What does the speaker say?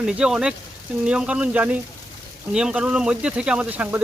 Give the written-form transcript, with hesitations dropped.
নিজে অনেক নিয়মকানুন জানি, নিয়মকানুনের মধ্যে থেকে আমাদের সাংবাদিক।